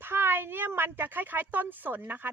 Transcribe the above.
พายเนี่ยมันจะคล้ายๆต้นสนนะคะ